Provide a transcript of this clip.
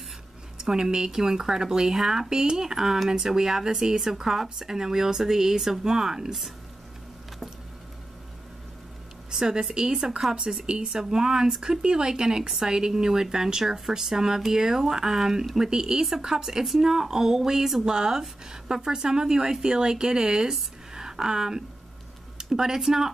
It's going to make you incredibly happy. And so we have this Ace of Cups, and then we also have the Ace of Wands. So this Ace of Cups, this Ace of Wands could be like an exciting new adventure for some of you. With the Ace of Cups, it's not always love, but for some of you, I feel like it is. But it's not